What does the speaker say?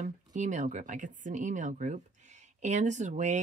Email group. I guess it's an email group. And this is way